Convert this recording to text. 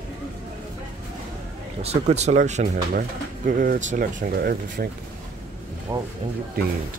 It's a good selection here, man. Good selection. Got everything you want and you need.